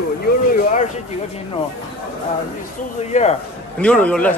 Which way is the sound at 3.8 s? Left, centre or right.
Centre.